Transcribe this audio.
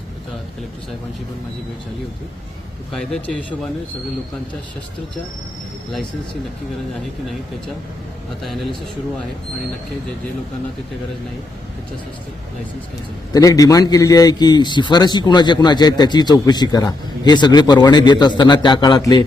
आता कलेक्टर साहेबांशी पण माझी भेट झाली होती. तो कायद्याच्या हिशोबाने सगळ्या लोकांच्या शस्त्राच्या लायसन्सची नक्की गरज आहे की नाही, त्याच्या आता ॲनालिसिस सुरू आहे आणि नक्की जे जे लोकांना तिथे गरज नाही त्याच्या शस्त्र लायसन्स कॅन्सल. त्यांनी एक डिमांड केलेली आहे की शिफारशी कुणाच्या कुणाच्या आहेत त्याची चौकशी करा. हे सगळे परवाने देत असताना त्या काळातले.